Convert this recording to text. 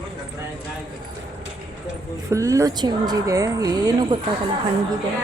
Full change ಇದೆ, ಏನೂ ಗೊತ್ತಾಗಲ್ಲ ಹಾಗಿದೆ.